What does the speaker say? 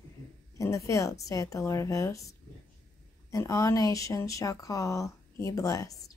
in the field, saith the Lord of hosts. And all nations shall call you blessed.